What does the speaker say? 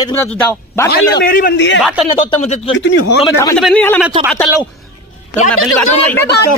जाओ बात करने दो, मेरी बंदी है, बात करने दो तुम मुझे। इतनी हॉट तुम्हें समझ में नहीं आ रहा, मैं तो बात कर रहा हूँ। तो मैं पहली बात करूंगा।